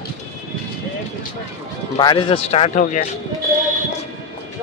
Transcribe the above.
बारिश स्टार्ट हो गया।